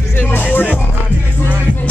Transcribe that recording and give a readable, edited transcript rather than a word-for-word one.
Is it recording? It's running. It's running.